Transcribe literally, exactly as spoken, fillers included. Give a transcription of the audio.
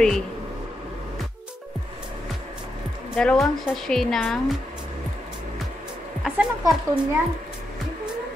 Dalawang sachet ng... Asan ang karton niyan?